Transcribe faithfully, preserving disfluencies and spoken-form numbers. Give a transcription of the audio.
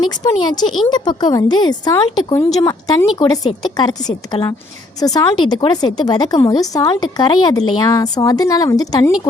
Mix பண்ணியாச்சு. இந்த பக்கம் வந்து சால்ட்டு கொஞ்சமாக தண்ணி கூட சேர்த்து கரைச்சி சேர்த்துக்கலாம். ஸோ சால்ட் இது கூட சேர்த்து வதக்கும் போது சால்ட்டு கரையாது இல்லையா? ஸோ அதனால வந்து தண்ணி.